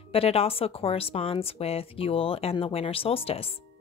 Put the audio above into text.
But it also corresponds with Yule and the winter solstice.